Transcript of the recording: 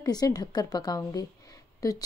इसे ढककर पकाऊंगी। तो।